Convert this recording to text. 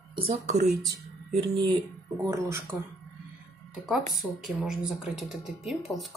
Закрыть, вернее, горлышко этой капсулки можно закрыть вот этой Pimples.